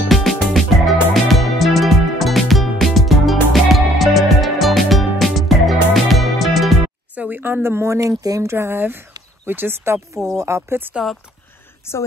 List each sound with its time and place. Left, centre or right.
0.1 s music: centre
7.2 s speech: right
8.5 s speech: right
10.3 s speech: right
11.9 s a woman's voice: left